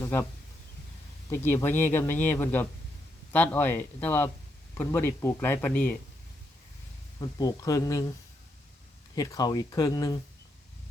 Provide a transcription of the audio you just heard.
นะครับ แต่กี้พ่อใหญ่กับแม่ใหญ่เพิ่นก็ ตัดอ้อย แต่ว่าเพิ่นบ่ได้ปลูกหลายปานนี้ เพิ่นปลูกครึ่งหนึ่ง เฮ็ดข้าวอีกครึ่งหนึ่ง